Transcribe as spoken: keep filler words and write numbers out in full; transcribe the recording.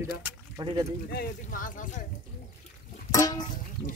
বাটিটা দিই।